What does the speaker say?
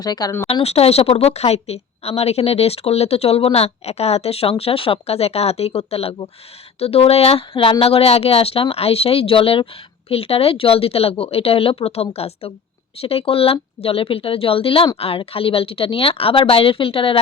কারণ মানুষটা এসে পড়বো খাইতে, আমার এখানে রেস্ট করলে তো চলবো না, একা হাতের সংসার, সব কাজ একা হাতেই করতে লাগবো। তো দৌড়াইয়া রান্নাঘরে আগে আসলাম, আইসাই জলের ফিল্টারে জল দিতে লাগবো, এটা হলো প্রথম কাজ। তো সেটাই করলাম, জলের ফিল্টারে জল দিলাম আর খালি বালতিটা নিয়ে আবার বাইরের ফিল্টারে।